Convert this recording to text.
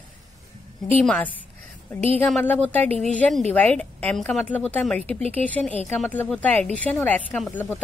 डीमास, D का मतलब होता है division, divide, M का मतलब होता है मल्टीप्लिकेशन, ए का मतलब होता है एडिशन और एस का मतलब होता है।